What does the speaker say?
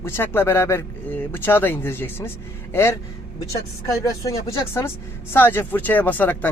Bıçakla beraber bıçağı da indireceksiniz. Eğer bıçaksız kalibrasyon yapacaksanız sadece fırçaya basaraktan.